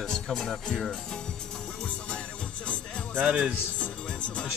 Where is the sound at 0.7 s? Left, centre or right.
Centre.